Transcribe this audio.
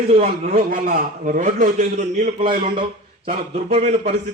వాళ్ళ రోడ్లో వచ్చేసిన నీళ్ళ కుళాయిలు ఉండవు. చాలా దుర్భరమైన పరిస్థితి.